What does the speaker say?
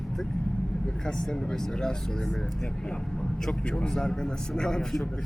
Tık. Ve kaslarını göster. Rahatsız oluyor böyle. Yapma. Çok büyük. Çok zarganasın abi. Çok büyük.